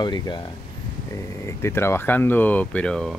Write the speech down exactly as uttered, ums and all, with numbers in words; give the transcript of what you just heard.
Fábrica eh, esté trabajando, pero.